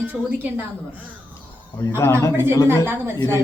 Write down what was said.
ചോദിക്കണ്ടെന്ന് പറഞ്ഞു. അപ്പൊ ഇതാണ് നമ്മുടെ ജെന്യുവൻ അല്ലാന്ന് മനസ്സിലായി.